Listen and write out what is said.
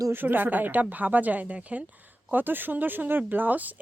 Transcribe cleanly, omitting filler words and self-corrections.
200 টাকা। এটা ভাবা যায়, দেখেন কত সুন্দর সুন্দর ব্লাউজ।